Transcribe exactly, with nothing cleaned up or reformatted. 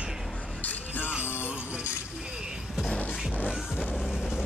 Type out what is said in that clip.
No.